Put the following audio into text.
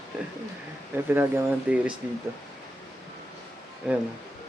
Kaya pinagawa ng terrace dito. Ayan.